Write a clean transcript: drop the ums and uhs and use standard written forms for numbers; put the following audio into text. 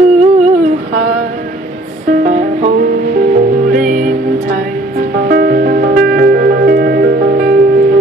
Hearts holding tight.